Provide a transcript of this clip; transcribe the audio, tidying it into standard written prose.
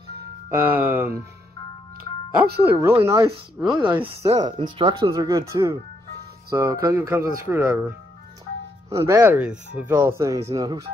Absolutely really nice set. Instructions are good too. So it comes with a screwdriver and batteries of all things. You know,